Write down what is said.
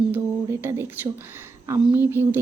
সুন্দর এটা দেখছো, আমি ভিউ।